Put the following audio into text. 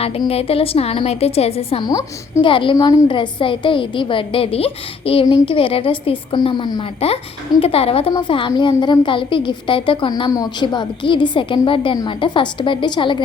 Starting అయితే ఇలా స్నానం అయితే చేసేసాము. ఇంకా early morning dress అయితే ఇది బర్త్డేది. ఈవినింగ్కి వేరే డ్రెస్ తీసుకున్నాం అనమాట. ఇంకా తర్వాత మా ఫ్యామిలీ అందరం కలిపి గిఫ్ట్ అయితే కొన్నాం మోక్షి బాబుకి. ఇది సెకండ్ బర్త్డే అనమాట. ఫస్ట్ బర్త్డే చాలా.